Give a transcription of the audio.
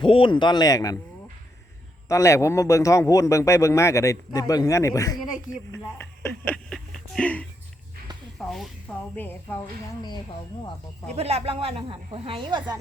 พูนตอนแรกนั่น ตอนแรกผมมาเบิ่งทองพูนเบิ่งไปเบิ่งมาก็ได้เบิ่งเฮือนนี่เพิ่น อยู่ในคลิปนั่นแหละเฝ้าเบะเฝ้าอีหยังเน่เฝ้างัวบ่เฝ้า นี่เพิ่นรับรางวัลอาหารข่อยให้ว่าซั่น